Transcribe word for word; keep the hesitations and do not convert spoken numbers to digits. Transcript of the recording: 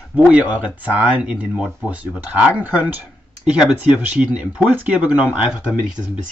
wo ihr eure Zahlen in den Modbus übertragen könnt. Ich habe jetzt hier verschiedene Impulsgeber genommen, einfach damit ich das ein bisschen